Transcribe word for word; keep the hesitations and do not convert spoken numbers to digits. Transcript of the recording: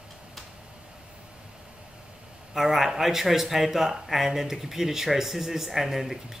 Alright, I chose paper, and then the computer chose scissors, and then the computer